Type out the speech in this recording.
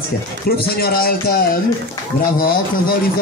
Klub Seniora LTM, brawo, powoli.